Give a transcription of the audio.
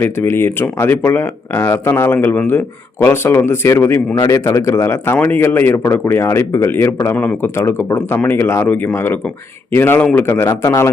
வெளியேற்றும். அதே போல் ரத்த நாளங்கள் வந்து கொலஸ்ட்ரால் வந்து சேர்வதை முன்னாடியே தடுக்கிறதால தமனிகளில் ஏற்படக்கூடிய அடைப்புகள் ஏற்படாமல் நமக்கு தடுக்கப்படும். தமனிகள் ஆரோக்கியமாக இருக்கும். இதனால் உங்களுக்கு அந்த ரத்த நாளங்கள்.